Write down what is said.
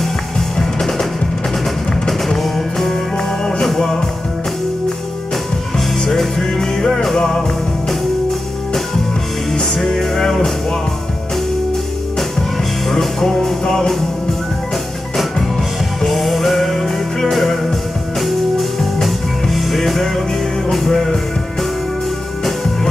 Lentement je vois cet univers-là glisser vers le froid, le compte à rebours dans l'ère nucléaire, les derniers repères.